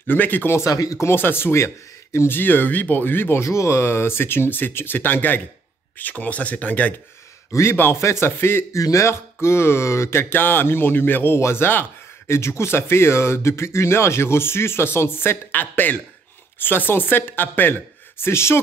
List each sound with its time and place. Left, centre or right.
0.0 s speech: left
0.6 s speech: left
1.0 s speech: left
7.5 s speech: left
8.7 s speech: left